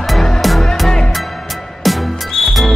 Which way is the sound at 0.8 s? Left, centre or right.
Centre.